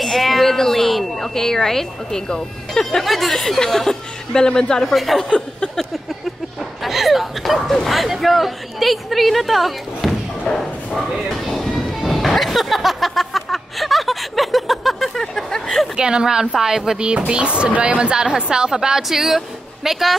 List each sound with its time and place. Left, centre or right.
0.0 s a woman's voice: centre
3.0 s speech: centre
4.9 s speech: centre
6.8 s speech: centre
11.5 s train: centre
12.0 s music: centre
16.0 s a woman's voice: centre
17.3 s speech: right
18.1 s a woman's voice: centre